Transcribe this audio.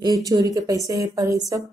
ये चोरी के पैसे पर ये सब।